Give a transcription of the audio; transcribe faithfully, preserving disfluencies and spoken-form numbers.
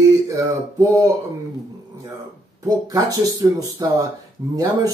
По, по-качествено става. Нямаш.